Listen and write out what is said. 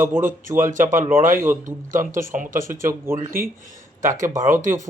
বোরোর চোয়াল চাপা লড়াই ও দুর্দান্ত সমতাসূচক গোলটি তাকে ভারতীয়।